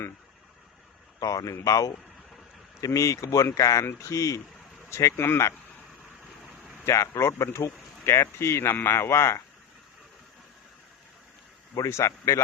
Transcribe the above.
ต่อ1เบ้า จะมีกระบวนการที่เช็คน้ำหนัก จากรถบรรทุกแก๊สที่นำมาว่า บริษัทได้